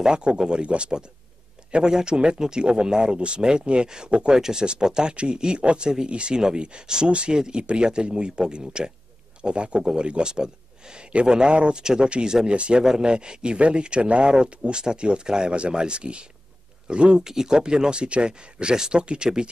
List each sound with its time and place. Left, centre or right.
0.0 s speech: right
12.8 s speech: centre
17.2 s speech: centre